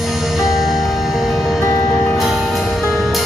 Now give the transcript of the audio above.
(no speech)